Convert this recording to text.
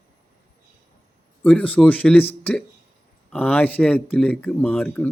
ഒരു സോഷ്യലിസ്റ്റ് ആശയത്തിലേക്ക്.